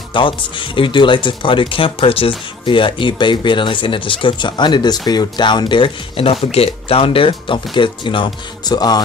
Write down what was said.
Thoughts. If you do like this product, you can purchase via eBay via the links in the description under this video down there. And don't forget down there, don't forget, you know, to